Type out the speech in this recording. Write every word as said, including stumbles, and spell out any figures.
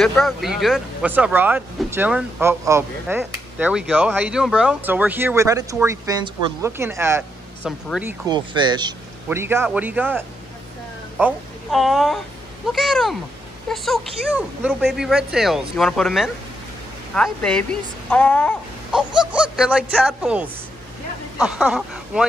Good, bro? Are you good? What's up, Rod? Chilling? Oh, oh, hey, there we go. How you doing, bro? So we're here with Predatory Fins. We're looking at some pretty cool fish. What do you got? What do you got? Oh, oh, look at them. They're so cute. Little baby red tails. You wanna put them in? Hi, babies. Oh, oh, look, look, they're like tadpoles. Yeah, oh, one.